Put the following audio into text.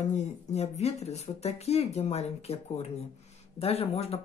Они не обветрились. Вот такие, где маленькие корни, даже можно.